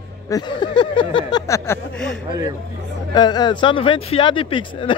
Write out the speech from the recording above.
Valeu. Só não vende fiado e pix.